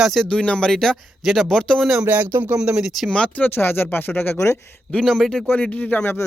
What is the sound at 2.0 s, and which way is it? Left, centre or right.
Speech, right.